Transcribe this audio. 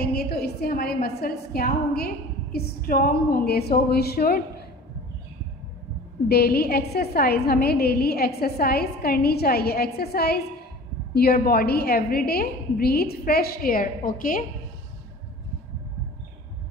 तो इससे हमारे मसल्स क्या होंगे? स्ट्रॉन्ग होंगे। So we should daily exercise, हमें डेली एक्सरसाइज करनी चाहिए। Exercise your body every day, breathe fresh air, okay.